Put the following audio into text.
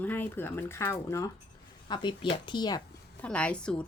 ให้เผื่อมันเข้าเนาะ เอาไปเปรียบเทียบถ้าหลายสูตร